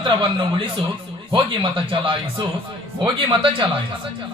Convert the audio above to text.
ಉಳಿಸು, ಹೋಗಿ ಮತ ಚಲಾಯಿಸು, ಹೋಗಿ ಮತ ಚಲಾಯಿಸು.